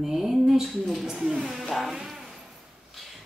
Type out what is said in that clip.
Не е нещо необяснимо. Да.